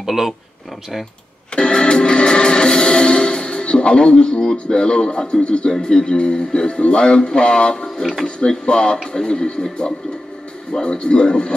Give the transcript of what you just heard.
Below, you know what I'm saying? So along this route, there are a lot of activities to engage in. There's the Lion Park, there's the Snake Park. I think it's the Snake Park though, but I went to the Lion Park.